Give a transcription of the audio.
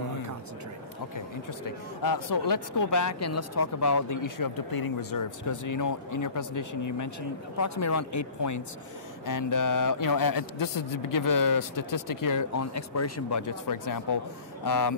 concentrate. Okay, interesting. So let's go back and let's talk about the issue of depleting reserves, because, you know, in your presentation you mentioned approximately around 8 points. And, you know, this is to give a statistic here on exploration budgets, for example.